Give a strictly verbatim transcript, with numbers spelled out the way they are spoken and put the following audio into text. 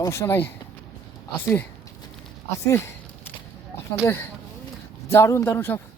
সমস্যা নাই, আসি আসি আপনাদের দারুণ দারুণ সব।